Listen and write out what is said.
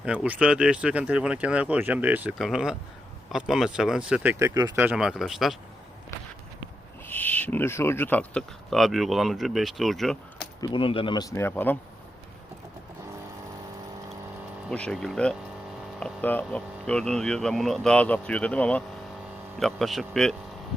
Uçları değiştirirken telefonu kenara koyacağım. Değiştirdikten sonra atma mesafelerini size tek tek göstereceğim arkadaşlar. Şimdi şu ucu taktık. Daha büyük olan ucu, beşli ucu. Bir bunun denemesini yapalım. Bu şekilde. Hatta bak gördüğünüz gibi ben bunu daha az atıyor dedim ama yaklaşık bir